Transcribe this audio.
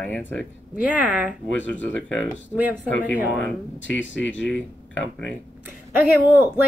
Niantic. Yeah. Wizards of the Coast. We have so many of Pokemon them. TCG company. Okay, well,